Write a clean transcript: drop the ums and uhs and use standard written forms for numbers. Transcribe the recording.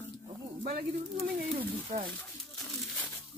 Bala gidi fufu menya iro bustani.